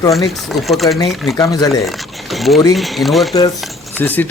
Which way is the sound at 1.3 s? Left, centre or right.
Centre.